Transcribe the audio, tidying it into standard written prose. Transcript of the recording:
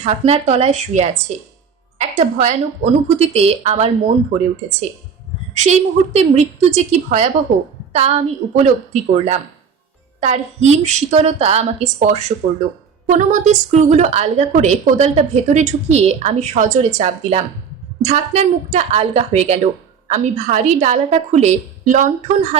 ঢাকনার তলায় শুয়ে আছে। একটা ভয়ানক অনুভূতিতে আমার মন ভরে উঠেছে। সেই মুহূর্তে মৃত্যু যে কি ভয়াবহ তা আমি উপলব্ধি করলাম। তার হিম শীতলতা আমাকে স্পর্শ করল। কোনো মতে স্ক্রুগুলো আলগা করে কোদালটা ভেতরে ঢুকিয়ে আমি সজোরে চাপ দিলাম। ঢাকনার মুখটা আলগা হয়ে গেল। আমি ভারী ডালাটা খুলে লণ্ঠন।